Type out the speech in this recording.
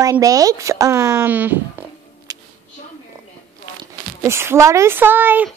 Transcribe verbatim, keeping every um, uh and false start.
Blind bags. Um, this Fluttershy.